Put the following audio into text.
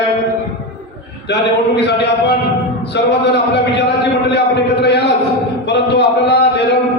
त्या निवडणुकीसाठी आपण सर्वजण आपल्या विचारांची मंडळी आपण एकत्र यालाच, परंतु आपल्याला नेरळ.